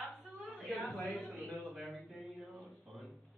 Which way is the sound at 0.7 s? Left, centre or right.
Centre.